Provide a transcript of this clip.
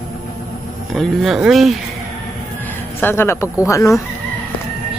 Wala, uy. Saan ka na pagkuha, no?